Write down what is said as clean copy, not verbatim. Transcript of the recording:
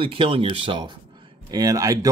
Killing yourself. And I don't.